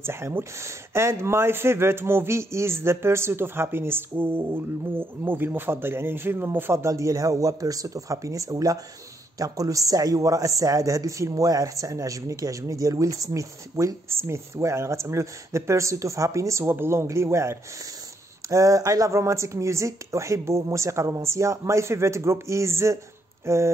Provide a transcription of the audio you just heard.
التحامل. And my favorite movie is The Pursuit of Happiness. وال movie المفضل، يعني الفيلم المفضل ديالها هو Pursuit of Happiness، أو لا كنقولوا السعي وراء السعادة. هذا الفيلم واعر، حتى أنا عجبني، كيعجبني، ديال ويل سميث. ويل سميث واعر، غتعملوا The Pursuit of Happiness، هو ب l'anglais واعر. I love romantic music، أحب الموسيقى الرومانسية. My favorite group is.